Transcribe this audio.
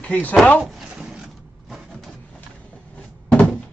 Case out.